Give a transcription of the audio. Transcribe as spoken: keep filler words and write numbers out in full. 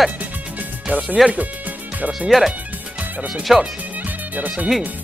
Երեսուներկու, երեսուներեք, երեսունչորս, երեսունհինգ։